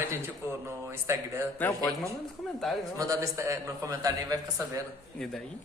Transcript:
Tipo, no Instagram. Não, pode mandar nos comentários. Se mandar no comentário nem vai ficar sabendo. E daí?